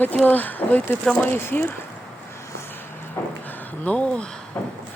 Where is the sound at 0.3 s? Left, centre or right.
Left.